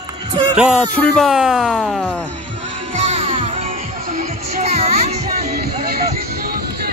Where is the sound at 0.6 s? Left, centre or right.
Centre.